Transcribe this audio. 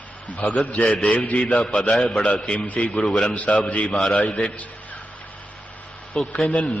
بھگت جیدیو جی دا پدا ہے بڑا قیمتی گرو گرنتھ صاحب جی مہاراج دے۔ اوہ کہندے۔